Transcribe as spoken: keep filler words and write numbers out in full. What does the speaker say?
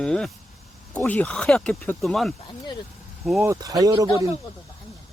꽃이 하얗게 폈더만. 안 열었어. 어, 다 열어버린. 떠먹어도 많이.